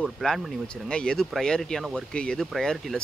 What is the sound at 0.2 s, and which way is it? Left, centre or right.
Speech, centre.